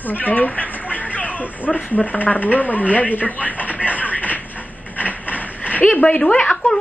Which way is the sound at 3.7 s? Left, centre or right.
Right.